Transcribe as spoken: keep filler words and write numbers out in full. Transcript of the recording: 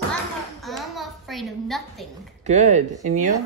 I'm, I'm afraid of nothing. Good. And you?